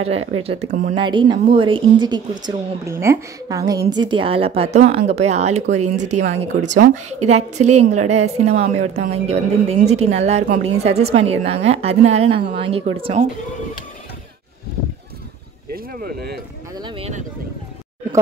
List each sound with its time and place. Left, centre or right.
0.0 s a woman's voice: right
15.7 s speech: right
16.8 s a woman's voice: right